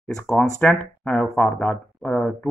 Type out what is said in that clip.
is constant for the two.